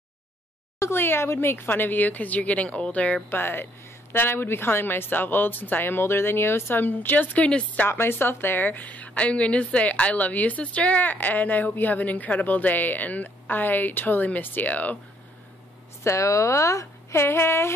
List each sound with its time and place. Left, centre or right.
0.7 s a woman's voice: left
3.3 s a woman's voice: left
7.4 s speech: centre
7.9 s a woman's voice: left
16.0 s a woman's voice: left